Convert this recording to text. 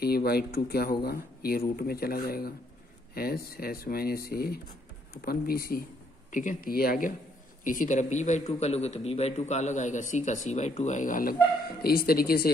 A by 2 क्या होगा, ये रूट में चला जाएगा, S S minus A upon BC, ठीक है। तो ये आ गया। इसी तरह B by 2 का लोगे तो B by 2 का अलग आएगा, सी का सी बाई 2 आएगा अलग। तो इस तरीके से।